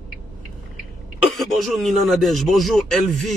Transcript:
Bonjour Nina Nadège. Bonjour Elvi.